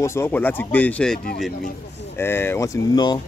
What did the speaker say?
Fọwọ́sowọ́pọ̀ láti gbé iṣẹ́ ìdíje ni wọ́n ti ná.